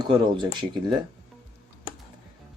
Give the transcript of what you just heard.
Yukarı olacak şekilde.